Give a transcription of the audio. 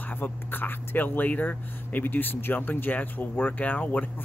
Have a cocktail later, maybe do some jumping jacks, we'll work out, whatever.